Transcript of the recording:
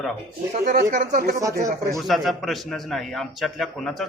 आहोत. ऊसाचं राजकारण चालतं का तुमच्या इथं? ऊसाचा प्रश्नच नाही, आमच्यातल्या कोणाचाच.